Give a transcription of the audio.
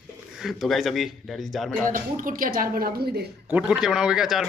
तो गाइस अभी डैडी जी जार में डाल रहे हैं। तेरा तो कूट कूट के अचार बना दूंगी देख। कूट कूट के बनाओगे क्या अचार?